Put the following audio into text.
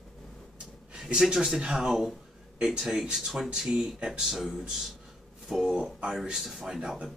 It's interesting how it takes 20 episodes for Iris to find out that